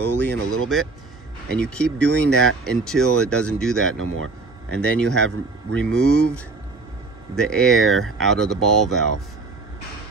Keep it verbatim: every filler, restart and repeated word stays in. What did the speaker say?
Slowly and a little bit, and you keep doing that until it doesn't do that no more. And then you have removed the air out of the ball valve.